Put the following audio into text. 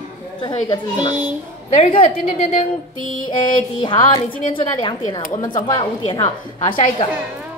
最后一个字是什么？ Very good，点点点点 D A D。好，你今天赚到2点了，我们总共要5点哈。好，下一个。